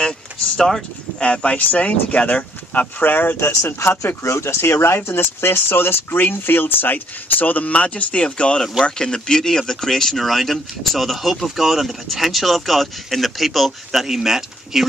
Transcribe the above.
Start by saying together a prayer that St. Patrick wrote as he arrived in this place, saw this green field site, saw the majesty of God at work in the beauty of the creation around him, saw the hope of God and the potential of God in the people that he met. He